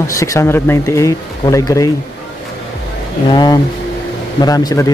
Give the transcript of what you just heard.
698, kulay gray. Ayan. Marami sila dito.